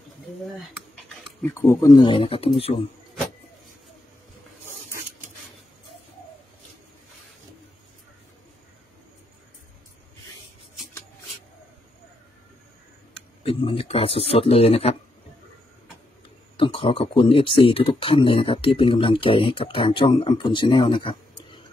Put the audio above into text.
แม่ครัวก็เหนื่อยนะครับท่านผู้ชม เป็นบรรยากาศสดๆเลยนะครับ ต้องขอขอบคุณ FC ทุกๆท่านเลยนะครับ ที่เป็นกำลังใจให้กับทางช่องอำพลชาแนลนะครับ